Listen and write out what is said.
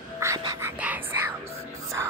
I'm at my dad's house, so.